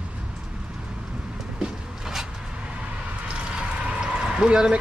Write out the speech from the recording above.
Bu yarım.